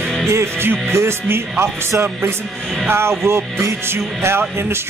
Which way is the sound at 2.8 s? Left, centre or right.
Right.